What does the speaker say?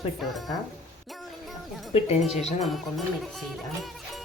ഉപ്പിട്ട് കൊടുക്കാം. ഉപ്പിട്ടതിന് ശേഷം നമുക്കൊന്ന് മിക്സ് ചെയ്യാം.